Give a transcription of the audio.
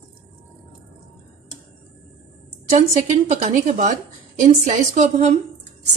चंद second पकाने के बाद इन स्लाइस को अब हम।